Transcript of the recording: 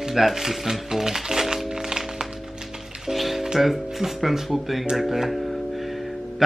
That suspenseful thing right there.